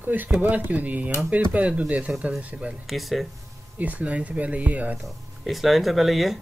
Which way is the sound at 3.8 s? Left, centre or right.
Centre.